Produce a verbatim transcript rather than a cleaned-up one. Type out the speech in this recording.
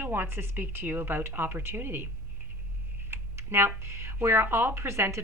Wants to speak to you about opportunity. Now, we are all presented